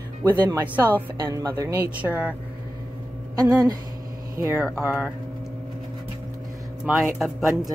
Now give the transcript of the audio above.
within myself and Mother Nature. And then here are my abundant.